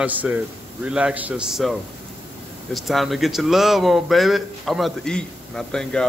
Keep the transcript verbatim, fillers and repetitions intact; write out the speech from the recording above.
I said, relax yourself. It's time to get your love on, baby. I'm about to eat, and I thank God.